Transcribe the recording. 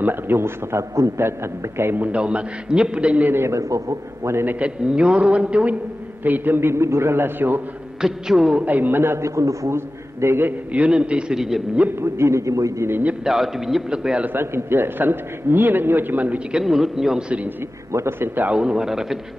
Ak ñoom Moustapha Kunta ak Bekkaay mu ndaw maag ñëpp dañ leen a yebal foofu, wane ne kat ñooru wante wuñ. Te itam mbir mi du relation xëccoo ay manatiqu nufuus, dégg nga, yonente sëriñam ñëpp, diine ji mooy diine ñëpp, daawatu bi ñëpp la ko Yàlla sant. Ñii nag ñoo ci man lu ci kenn mënut, ñoom sëriñ si, moo tax seen taawun war a rafet.